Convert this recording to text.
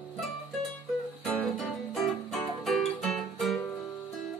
(no speech)